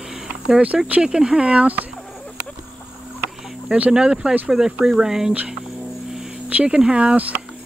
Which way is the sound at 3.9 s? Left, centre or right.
Centre.